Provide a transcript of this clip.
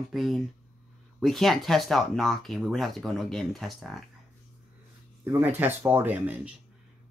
Jumping. We can't test out knocking. We would have to go into a game and test that. We're going to test fall damage.